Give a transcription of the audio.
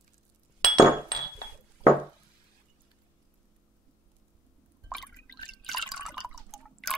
(no speech)